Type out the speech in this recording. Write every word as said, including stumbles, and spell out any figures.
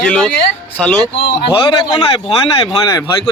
আহিলোঁ, চালোঁ। ভয়ৰ একো নাই, ভয় নাই, ভয় নাই, ভয়।